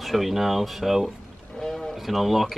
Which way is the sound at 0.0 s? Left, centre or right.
Centre.